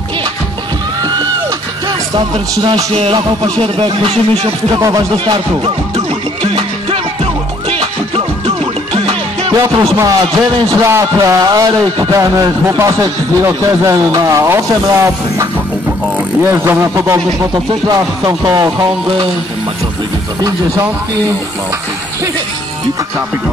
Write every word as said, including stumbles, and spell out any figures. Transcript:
Starter trzynaście, Rafał Pasierbek, prosimy się przygotować do startu. Piotruś ma dziewięć lat, a Eryk, ten chłopaszek z Irokezem, ma osiem lat. Jeżdżą na podobnych motocyklach, są to Hondy pięćdziesiątki.